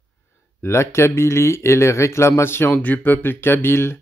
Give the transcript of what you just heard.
La Kabylie et les réclamations du peuple kabyle.